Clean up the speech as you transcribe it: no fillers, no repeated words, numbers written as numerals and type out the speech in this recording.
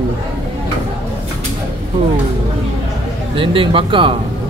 Oh. Dendeng bakar.